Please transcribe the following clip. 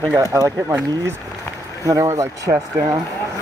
I think I hit my knees and then I went chest down.